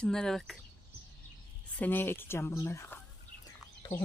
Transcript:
Şunlara bak. Seneye ekeceğim bunları. Tohum.